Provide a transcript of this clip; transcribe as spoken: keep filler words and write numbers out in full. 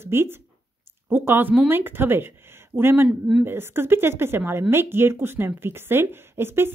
Սկզբից ու կազմում ենք թվեր։ Ուրեմն սկզբից այսպես եմ արել, մեկ երկուսն եմ ֆիքսել, այսպես։